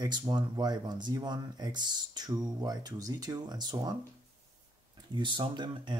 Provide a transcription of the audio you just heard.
x1, y1, z1, x2, y2, z2, and so on. You sum them.